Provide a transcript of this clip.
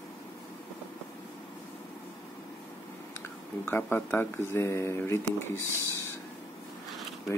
On Kappa tag the reading is very.